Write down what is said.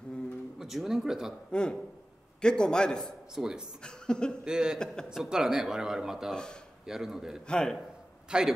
もう10年くらい経っうん、結構前です。そうです。で、そこからね、我々またやるので、はい。体力。